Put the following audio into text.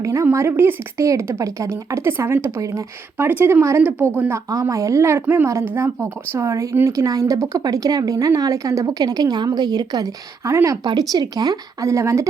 அப்படின்னா மறுபடியும் சிக்ஸ்த்தே எடுத்து படிக்காதீங்க, அடுத்து செவன்த்து போயிடுங்க. படித்தது மறந்து போகும் தான். ஆமாம், எல்லாருக்குமே மறந்து தான் போகும். ஸோ இன்றைக்கி நான் இந்த புக்கை படிக்கிறேன் அப்படின்னா நாளைக்கு அந்த புக் எனக்கு ஞாபகம் இருக்காது. ஆனால் நான் படிச்சிருக்கேன், அதில் வந்துட்டு.